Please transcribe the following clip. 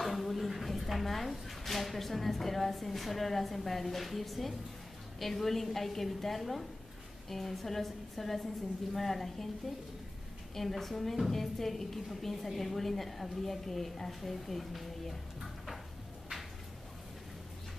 El bullying está mal, las personas que lo hacen solo lo hacen para divertirse, el bullying hay que evitarlo, solo hacen sentir mal a la gente. En resumen, este equipo piensa que el bullying habría que hacer que disminuyera.